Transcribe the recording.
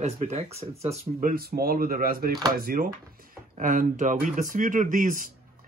sBitx. It's just built small with a Raspberry Pi Zero. And we distributed these.